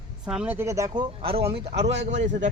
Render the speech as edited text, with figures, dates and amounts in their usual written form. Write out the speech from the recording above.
সামনে থেকে দেখো, আরও অমিত আরও একবার এসে।